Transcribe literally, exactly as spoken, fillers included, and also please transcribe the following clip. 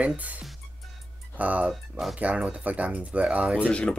Uh, okay, I don't know what the fuck that means, but um, it's Well, they're just gonna put.